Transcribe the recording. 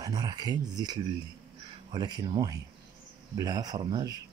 هنا راه كاين الزيت البلدي، ولكن المهم بلا فرماج.